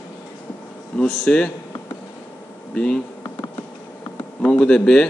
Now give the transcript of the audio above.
No C, bin, MongoDB.